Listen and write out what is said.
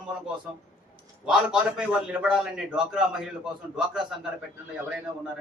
కోసం వాళ్ళ కాళ్ళపై వాళ్ళు నిలబడాలనే డ్వాక్రా మహిళల కోసం డ్వాక్రా సంఘాలు పెట్టడంలో ఎవరైనా ఉన్నారంటే.